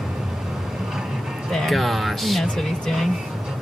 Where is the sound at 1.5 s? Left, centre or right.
Centre.